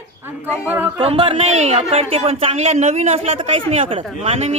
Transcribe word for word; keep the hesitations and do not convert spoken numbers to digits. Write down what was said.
कंबर नाही अकडते, पण चांगल्या नवीन असला तर काहीच नाही अकडत. माननी.